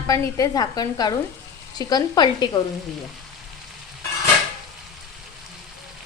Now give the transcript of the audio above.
आपण इथे झाकण काढून चिकन पलटी करून घेऊया.